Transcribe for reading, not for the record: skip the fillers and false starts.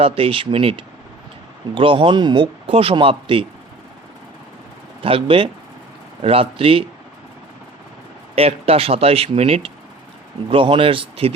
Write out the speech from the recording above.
23 minute. গ্রহণ মুখ্য সমাপ্তি থাকবে রাত্রি 1টা 27 মিনিট। গ্রহণের স্থিতি।